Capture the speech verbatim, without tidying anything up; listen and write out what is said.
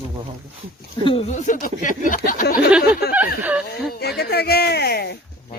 깨끗하게.